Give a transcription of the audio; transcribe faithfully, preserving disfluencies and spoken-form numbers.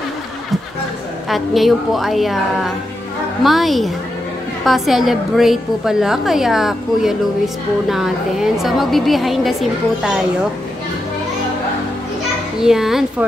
At ngayon po ay uh, may pa-celebrate po pala kaya Kuya Luis po natin. So magbi-behind the scene po tayo. Yan, for